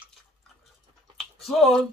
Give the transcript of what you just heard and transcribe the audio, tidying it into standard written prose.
So.